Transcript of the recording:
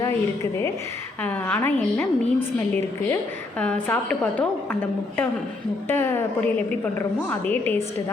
தான் இருக்குது. ஆனால் என்ன மீன் ஸ்மெல் இருக்குது. சாப்பிட்டு பார்த்தோம். அந்த முட்டை பொரியல் எப்படி பண்ணுறோமோ அதே டேஸ்ட்டு தான்.